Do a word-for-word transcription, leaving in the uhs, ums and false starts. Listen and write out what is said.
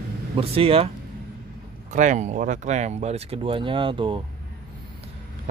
Bersih ya. Krem, warna krem. Baris keduanya tuh.